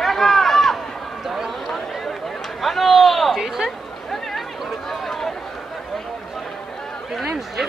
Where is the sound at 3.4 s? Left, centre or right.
Centre.